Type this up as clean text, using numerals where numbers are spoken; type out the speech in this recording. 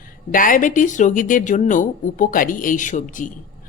Diabetes রোগীদের জন্য উপকারী এই সবজি।